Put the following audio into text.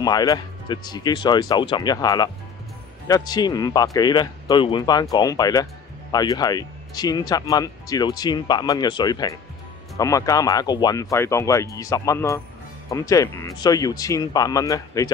買呢，就自己上去搜尋一下啦。1500幾呢，兌換翻港幣呢，大約係1700蚊至到1800蚊嘅水平。咁啊，加埋一個運費，當佢係20蚊啦。咁即係唔需要1800蚊呢，你就